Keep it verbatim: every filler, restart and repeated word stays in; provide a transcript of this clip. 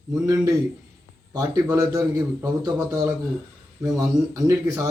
ముందుండి పార్టీ బలోపేతానికి, ప్రభుత్వ పథకాలకు మేము అన్- అన్నిటికీ సహ.